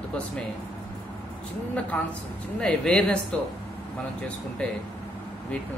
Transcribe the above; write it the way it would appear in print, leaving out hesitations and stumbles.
అందుకోసమే చిన్న అవేర్నెస్తో మనం చేసుకుంటే వీటిని.